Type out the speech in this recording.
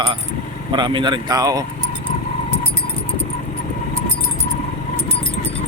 Marami na rin tao.